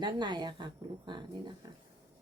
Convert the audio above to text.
ด้านในอะค่ะ คุณลูกค้านี่นะคะ